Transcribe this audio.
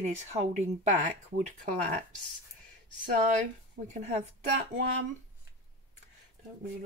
Is holding back would collapse. So we can have that one. Don't really